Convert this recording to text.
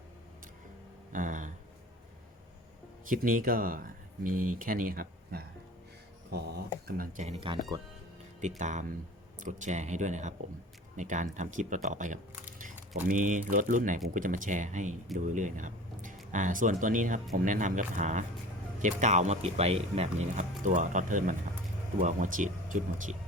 คลิปนี้ก็มีแค่นี้ครับ ขอกำลังใจในการกด ติดตามกดแชร์ให้ด้วยนะครับผมในการทำคลิปต่อๆไปครับ ผมมีรถรุ่นไหนผมก็จะมาแชร์ให้ดูเรื่อยๆนะครับ ส่วนตัวนี้นะครับผมแนะนำครับหาเทปกาวมาปิดไว้แบบนี้นะครับ ตัว throttle มันนะครับ ตัวหัวฉีดชุดหัวฉีด